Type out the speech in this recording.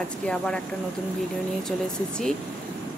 আজকে আবার একটা নতুন ভিডিও নিয়ে চলে এসেছি।